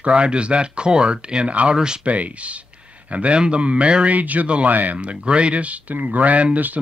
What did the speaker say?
Described as that court in outer space. And then the marriage of the Lamb, the greatest and grandest.